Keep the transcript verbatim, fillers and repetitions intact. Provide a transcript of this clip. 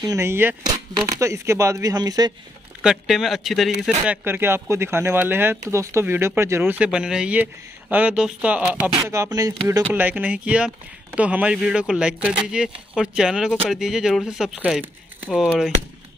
नहीं है दोस्तों। इसके बाद भी हम इसे कट्टे में अच्छी तरीके से पैक करके आपको दिखाने वाले हैं। तो दोस्तों वीडियो पर ज़रूर से बने रहिए। अगर दोस्तों अब तक आपने इस वीडियो को लाइक नहीं किया तो हमारी वीडियो को लाइक कर दीजिए और चैनल को कर दीजिए ज़रूर से सब्सक्राइब। और।